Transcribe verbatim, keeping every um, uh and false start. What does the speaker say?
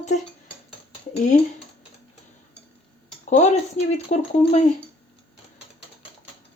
І корисні від куркуми.